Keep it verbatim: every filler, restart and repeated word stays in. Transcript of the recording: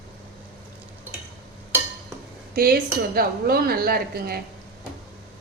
Taste வந்து அவ்வளோ நல்லா இருக்குங்க.